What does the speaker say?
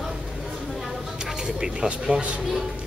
I give it B++.